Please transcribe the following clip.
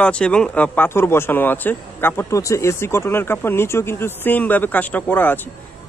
আছে এবং পাথর বসানো আছে। কাপড়টা হচ্ছে এসি কটনের কাপড়, নিচেও কিন্তু সেম ভাবে কাজটা করা আছে।